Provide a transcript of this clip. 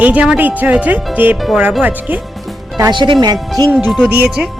এই জামাটা ইচ্ছা হয়েছে যে পরাবো আজকে, তার সাথে ম্যাচিং জুতো দিয়েছে।